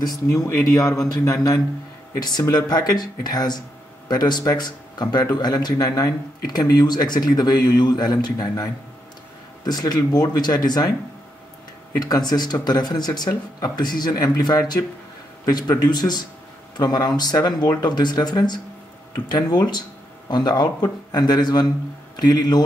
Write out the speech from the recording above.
This new ADR1399, it's similar package. It has better specs compared to LM399. It can be used exactly the way you use LM399. This little board which I designed, it consists of the reference itself, a precision amplifier chip which produces from around 7 volt of this reference to 10 volts on the output, and there is one really low